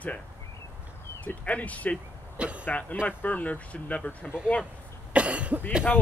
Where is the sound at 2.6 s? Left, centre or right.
Centre.